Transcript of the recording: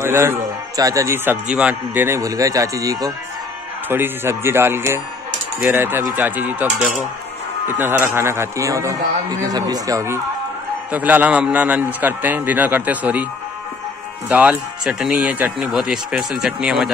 इधर चाचा जी सब्जी बांट देने भूल गए, चाची जी को थोड़ी सी सब्जी डाल के दे रहे थे अभी चाची जी। तो अब देखो इतना सारा खाना खाती हैं वो, तो इतनी सब्जी से क्या होगी। तो फिलहाल हम अपना लंच करते हैं, डिनर करते हैं, सॉरी। दाल चटनी है, चटनी बहुत स्पेशल चटनी है हमारे।